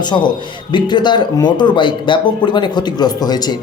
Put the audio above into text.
সহ বিক্রেতার motor bike ব্যাপক পরিমাণে ক্ষতিগ্রস্ত হয়েছে।